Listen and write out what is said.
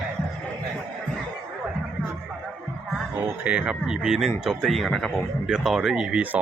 โอเคครับ EP 1 จบแต่อี้ก่อนนะครับผม เดี๋ยวต่อด้วย EP 2